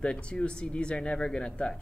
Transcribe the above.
The two CDs are never going to touch.